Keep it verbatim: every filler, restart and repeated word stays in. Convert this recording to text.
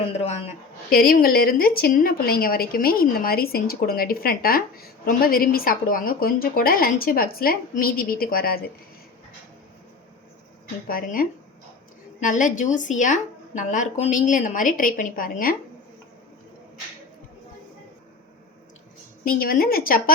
வந்துடுவாங்க. பெரியவங்கள்லேருந்து சின்ன பிள்ளைங்க வரைக்குமே இந்த மாதிரி செஞ்சு கொடுங்க. டிஃப்ரெண்ட்டாக ரொம்ப விரும்பி சாப்பிடுவாங்க. கொஞ்சம் கூட லஞ்சு பாக்ஸில் மீதி வீட்டுக்கு வராது. பாருங்கள், நல்லா ஜூஸியாக நல்லாயிருக்கும். நீங்களும் இந்த மாதிரி ட்ரை பண்ணி பாருங்கள். நீங்கள் வந்து இந்த சப்பாத்தி.